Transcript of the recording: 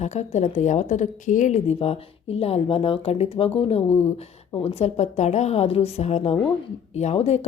ಸಾಕಾಗ್ತಾಯಿಲ್ಲ ಅಂತ ಯಾವತ್ತಾದರೂ ಕೇಳಿದ್ದೀವಾ? ಇಲ್ಲ ಅಲ್ವಾ? ನಾವು ಖಂಡಿತವಾಗೂ ನಾವು ಒಂದು ಸ್ವಲ್ಪ ತಡ ಆದರೂ ಸಹ ನಾವು ಯಾವುದೇ.